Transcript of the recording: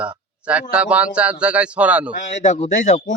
চারটা বান চার জায়গায় ছড়ানো। হ্যাঁ, এই দেখো, দেখছো।